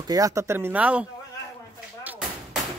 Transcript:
Que ya está terminado.